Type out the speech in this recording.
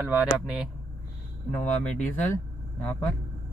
डलवा रहे अपने इनोवा में डीजल यहाँ पर।